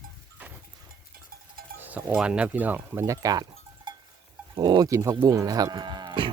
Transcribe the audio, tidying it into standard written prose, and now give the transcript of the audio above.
สะออนนะพี่น้องบรรยากาศ โอ้กินผักบุ้งนะครับ